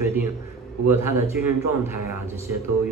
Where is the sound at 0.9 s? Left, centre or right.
Centre.